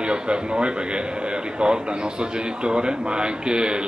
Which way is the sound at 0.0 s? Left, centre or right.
Right.